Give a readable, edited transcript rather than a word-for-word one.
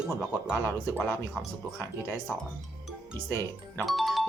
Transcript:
ผลปรากฏว่าเรารู้สึกว่าเรามีความสุขทุกครั้งที่ได้สอน พิเศษเนาะ